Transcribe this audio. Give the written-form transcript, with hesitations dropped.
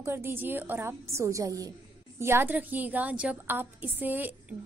कर दीजिए और आप सो जाइए। याद रखिएगा, जब आप इसे